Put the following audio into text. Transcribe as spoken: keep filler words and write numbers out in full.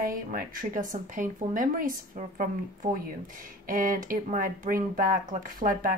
It might trigger some painful memories for, from, for you, and it might bring back, like flood back.